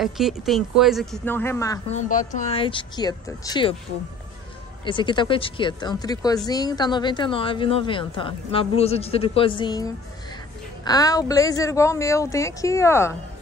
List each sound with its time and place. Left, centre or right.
0.0 s speech: centre
1.9 s speech: left
4.8 s speech: centre